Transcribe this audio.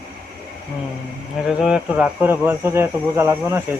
এটা তো একটু রাগ করে বলছো যে এত বোঝা লাগবে না, সেই।